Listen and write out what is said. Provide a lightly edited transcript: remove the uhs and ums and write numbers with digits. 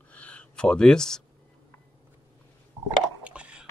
For this.